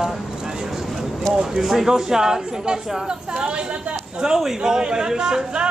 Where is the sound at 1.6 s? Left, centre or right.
Centre.